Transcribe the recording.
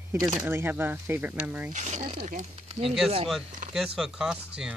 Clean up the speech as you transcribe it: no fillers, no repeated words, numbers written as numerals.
He doesn't really have a favorite memory. That's okay. And guess what? Guess what costume?